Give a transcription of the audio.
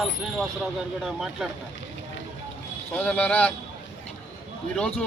శ్రీనివాసరావు గారు కూడా మాట్లాడతారు. సోదరులారా, ఈరోజు